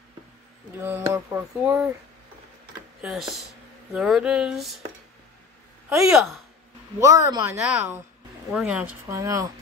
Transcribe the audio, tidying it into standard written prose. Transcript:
Doing more parkour. Yes, there it is. Hiya! Where am I now? We're gonna have to find out.